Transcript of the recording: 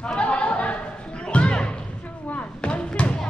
2-1. 1-2.